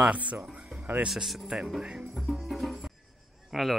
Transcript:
Marzo, adesso è settembre. Allora,